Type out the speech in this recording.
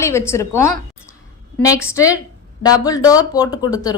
வச்சுருக்கோம். Next double door போட்டு கொடுத்துருக்கோம்.